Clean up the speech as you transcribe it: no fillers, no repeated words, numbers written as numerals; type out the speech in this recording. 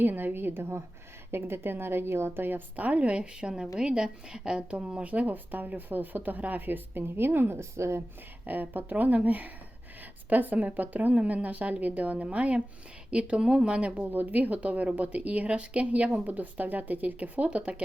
На відео, як дитина раділа, то я вставлю, а якщо не вийде, то, можливо, вставлю фотографію з пінгвіном, з патронами, з песами-патронами, на жаль, відео немає. І тому в мене було дві готові роботи іграшки. Я вам буду вставляти тільки фото, так.